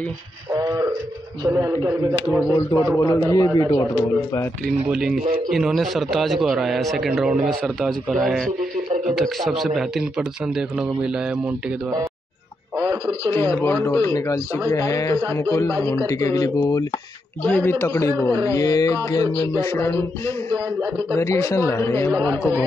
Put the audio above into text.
और चले हल्के हल्के दो ball dot ball, ये भी डॉट बॉल, बेहतरीन बॉलिंग। इन्होंने सरताज को हराया, सेकंड राउंड में सरताज को हराया है। अब तक सबसे बेहतरीन प्रदर्शन देखने को मिला है मोंटी के द्वारा। और फिर 3 बॉल डॉट निकाल चुके हैं मुकुल। मोंटी की अगली बॉल, ये भी तकड़ी बॉल, ये गेंद में मिश्रण वेरिएशन ला रहे हैं बॉल को।